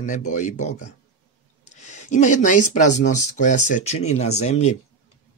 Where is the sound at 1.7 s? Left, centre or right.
Left.